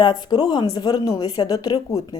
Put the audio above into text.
З кругом звернулися до трикутника.